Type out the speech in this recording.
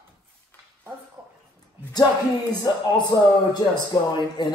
Of course. Ducky's also just going in.